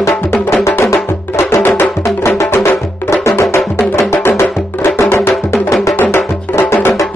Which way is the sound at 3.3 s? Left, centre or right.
Left.